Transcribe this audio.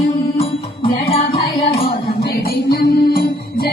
ജഡഭയബോധം വെടിഞ്ഞും.